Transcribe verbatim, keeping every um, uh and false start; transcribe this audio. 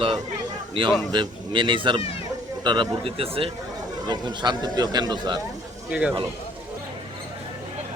নিয়ম মেনেই স্যার ভোটাররা ভোট দিতেছে এবং খুব শান্তিপ্রিয় কেন্দ্র স্যার। ঠিক আছে। ভালো।